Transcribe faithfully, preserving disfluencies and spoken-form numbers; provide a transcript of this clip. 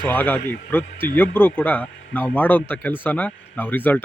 So ಹಾಗಾಗಿ ಪ್ರತಿಯೊಬ್ಬರು ಕೂಡ ನಾವು ಮಾಡೋಂಥ ಕೆಲಸನ ನಾವು ರಿಸಲ್ಟ್.